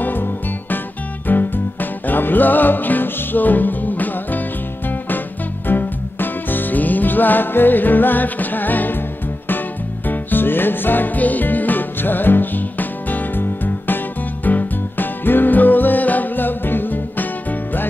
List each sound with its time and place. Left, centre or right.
0.0 s music: left
10.0 s music: left